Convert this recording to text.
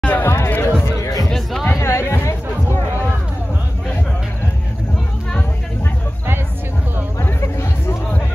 That is too cool.